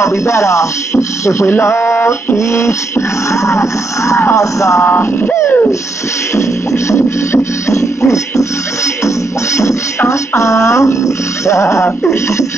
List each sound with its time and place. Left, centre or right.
0.0 s speech: left
2.3 s music: left
4.8 s music: left
6.3 s music: left
9.6 s music: left